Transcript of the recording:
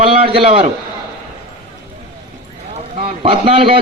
పల్నాడు జిల్లా వారు. 14వ.